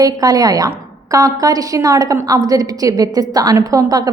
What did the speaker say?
കലയായ കാക്കാരശ്ശി നാടകം അവതരിപ്പിച്ച് വ്യത്യസ്ത അനുഭവം പകർന്ന.